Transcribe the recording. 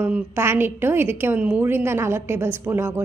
PAN ಇಟ್ಟು ಇದಕ್ಕೆ ಒಂದು 3ರಿಂದ 4 ಟೇಬಲ್ ಸ್ಪೂನ್ ಆಗೋ.